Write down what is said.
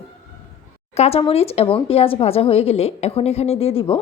কাঁচামরিচ এবং পেঁয়াজ ভাজা হয়ে গেলে এখন এখানে দিয়ে দিব।